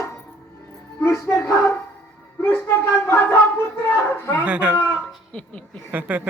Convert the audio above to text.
कृष्णकांत, कृष्णकांत माझा पुत्र. थांबा.